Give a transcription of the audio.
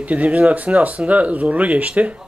Beklediğimizin aksine aslında zorlu geçti.